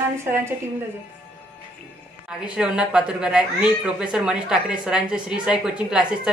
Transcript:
आणि सरांच्या टीमला जातो. नागेश रघुनाथ पातुरकर आहे. मी प्रोफेसर मनीष ठाकरे सरांच्या श्री साई कोचिंग क्लासेसचा.